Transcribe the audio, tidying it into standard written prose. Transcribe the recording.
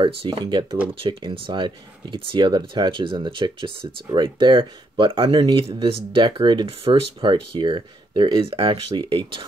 So you can get the little chick inside. You can see how that attaches, and the chick just sits right there. But underneath this decorated first part here, there is actually a